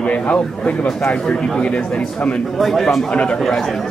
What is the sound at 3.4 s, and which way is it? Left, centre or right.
Speech, centre.